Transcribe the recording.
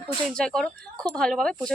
পুজো enjoy করো, খুব ভালোভাবে পুজো।